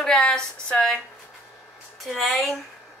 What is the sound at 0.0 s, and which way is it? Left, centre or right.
Speech, centre.